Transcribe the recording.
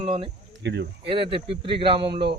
ఏదైతే పిప్రి గ్రామంలో